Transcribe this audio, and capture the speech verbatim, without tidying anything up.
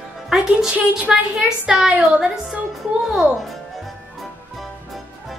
I can change my hairstyle. That is so cool.